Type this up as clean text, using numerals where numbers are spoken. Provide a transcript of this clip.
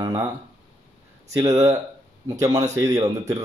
சில முக்கியமான செய்திகளை வந்து.